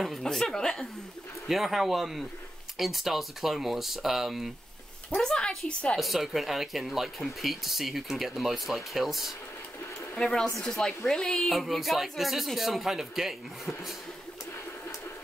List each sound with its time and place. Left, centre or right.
0.2 s speech: centre
1.5 s speech: centre
5.1 s speech: centre
5.7 s a woman's voice: centre
5.9 s speech: centre
10.1 s speech: centre